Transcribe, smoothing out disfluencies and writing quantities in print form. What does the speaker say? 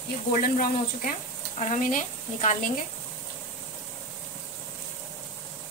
ये golden brown हो चुके हैं और हम इन्हें निकाल लेंगे।